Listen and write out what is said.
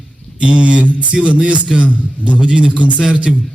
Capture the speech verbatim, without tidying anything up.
І ціла низка благодійних концертів.